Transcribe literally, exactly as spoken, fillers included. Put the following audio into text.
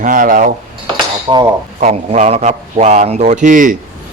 ห้า แล้วเราก็กล่องของเรานะครับ วางโดยที่